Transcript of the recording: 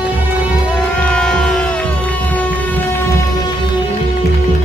(no speech)